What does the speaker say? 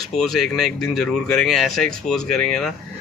Expose एक ना एक दिन जरूर करेंगे, ऐसा एक्सपोज करेंगे ना।